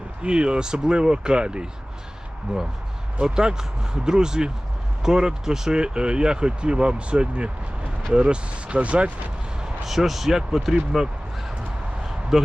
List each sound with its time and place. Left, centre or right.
0.2 s speech: right
3.2 s speech: right
9.8 s speech: centre
12.3 s speech: centre